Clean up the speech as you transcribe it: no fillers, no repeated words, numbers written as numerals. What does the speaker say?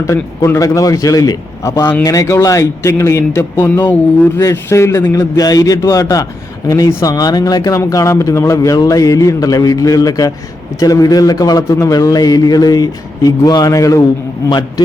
കൊണ്ടുനടക്കുന്ന പക്ഷികളില്ലേ, അപ്പോൾ അങ്ങനെയൊക്കെയുള്ള ഐറ്റങ്ങൾ എന്റെ പൊന്നോ ഒരു രക്ഷയില്ല. നിങ്ങൾ ധൈര്യമായിട്ട് വാട്ടാ. അങ്ങനെ ഈ സാധനങ്ങളൊക്കെ നമുക്ക് കാണാൻ പറ്റും. നമ്മളെ വെള്ള എലി ഉണ്ടല്ലോ വീടുകളിലൊക്കെ, ചില വീടുകളിലൊക്കെ വളർത്തുന്ന വെള്ള എലികൾ, ഇഗ്വാനകൾ, മറ്റ്.